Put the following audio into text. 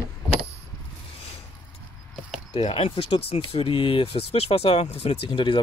Der Einfüllstutzen fürs Frischwasser befindet sich hinter dieser